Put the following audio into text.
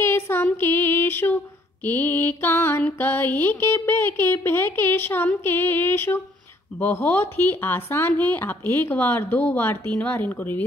Cashew Kekan कई के बे के केशाम केशु। बहुत ही आसान है, आप एक बार, दो बार, तीन बार इनको रिवीजन।